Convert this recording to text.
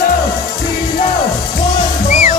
One more.